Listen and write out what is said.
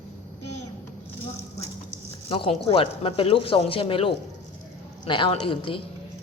แก้วหรือว่าขวด น้องของขวดมันเป็นรูปทรงใช่ไหมลูก ไหนเอาอันอื่นสิ